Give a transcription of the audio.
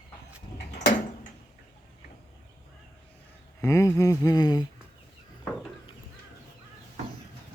হুম হুম হুম।